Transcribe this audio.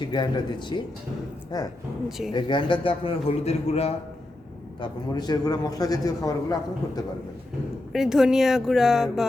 Grinder দিচ্ছি। হ্যাঁ, জি। এই গ্রাইন্ডারতে আপনার হলুদের গুঁড়া, তারপর মরিচের গুঁড়া, মশলা জাতীয় খাবারগুলো আপনি করতে পারবেন। মানে ধনিয়া গুঁড়া বা।